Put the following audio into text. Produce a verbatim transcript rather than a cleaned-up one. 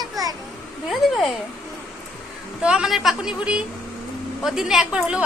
ধুয়ে দিবে। তো আমাদের পাকুনি বুড়ি ও দিনে একবার হলেও।